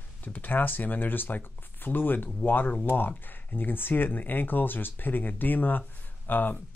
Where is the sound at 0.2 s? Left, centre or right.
Left.